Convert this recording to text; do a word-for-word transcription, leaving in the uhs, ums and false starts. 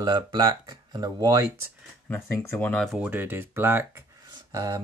Black and a white, and I think the one I've ordered is black. Um,